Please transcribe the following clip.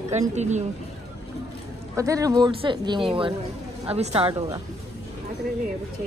Continue. पता है remote से गेम ओवर, अभी स्टार्ट होगा।